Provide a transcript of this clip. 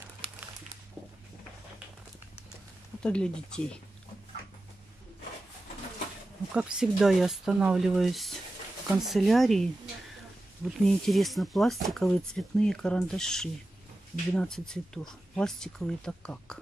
Это для детей. Ну, как всегда, я останавливаюсь в канцелярии. Вот мне интересно, пластиковые цветные карандаши. 12 цветов. Пластиковые это как?